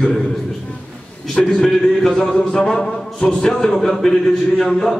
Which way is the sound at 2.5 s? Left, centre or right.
Centre.